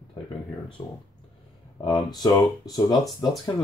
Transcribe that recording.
Type in here and so on. So that's kind of